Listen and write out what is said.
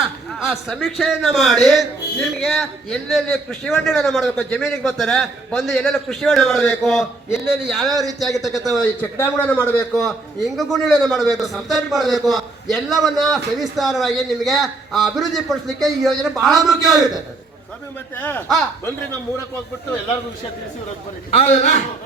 ಆ ಸಮೀಕ್ಷೆಯನ್ನ ಮಾಡಿ ನಿಮಗೆ ಎಲ್ಲೆಲ್ಲಿ ಕೃಷಿ ಹೊಂಡಗಳನ್ನು ಮಾಡಬೇಕು, ಜಮೀನಿಗೆ ಬರ್ತಾರೆ, ಬಂದು ಎಲ್ಲೆಲ್ಲಿ ಕೃಷಿ ಹೊಂಡ ಮಾಡಬೇಕು, ಎಲ್ಲೆಲ್ಲಿ ಯಾವ್ಯಾವ ರೀತಿಯಾಗಿರ್ತಕ್ಕಂಥ ಚೆಕ್ ಡ್ಯಾಮ್ಗಳನ್ನು ಮಾಡಬೇಕು, ಇಂಗು ಗುಂಡಿಗಳನ್ನು ಮಾಡಬೇಕು, ಸಮತಟ್ಟು ಮಾಡಬೇಕು, ಎಲ್ಲವನ್ನ ಸವಿಸ್ತಾರವಾಗಿ ನಿಮಗೆ ಅಭಿವೃದ್ಧಿ ಪಡಿಸಲಿಕ್ಕೆ ಈ ಯೋಜನೆ ಬಹಳ ಮುಖ್ಯವಾಗಿರ್ತದೆ. ಸ್ವಾಮಿ, ಮತ್ತೆ ಬನ್ರಿ, ನಮ್ಮ ಊರಕ್ಕೆ ಹೋಗ್ಬಿಟ್ಟು ಎಲ್ಲರಿಗೂ ವಿಷಯ ತಿಳಿಸಿ ಬನ್ನಿ. ಹೌದಲ್ಲ?